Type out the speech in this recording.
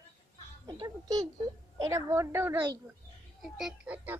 ଏଇଟା ବଡ଼ ରହିବ। ଦେଖ।